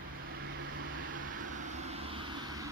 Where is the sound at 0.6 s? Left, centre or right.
Right; by 2.6 s centre.